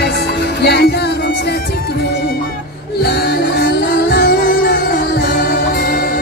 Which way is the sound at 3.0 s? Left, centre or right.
Left.